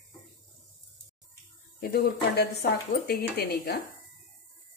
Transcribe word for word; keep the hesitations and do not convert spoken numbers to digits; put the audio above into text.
ಇದು ಹುರ್ಕೊಂಡದ್ದು ಸಾಕು, ತೆಗಿತೇನೆ ಈಗ.